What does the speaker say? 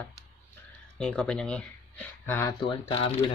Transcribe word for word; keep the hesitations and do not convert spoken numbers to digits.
นี่ก็เป็นอย่างนี้ หาสวนกามอยู่นะ